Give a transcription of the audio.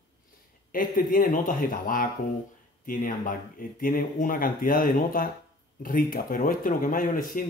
Este tiene notas de tabaco, tiene ámbar, tiene una cantidad de notas rica, pero este lo que más yo le siento.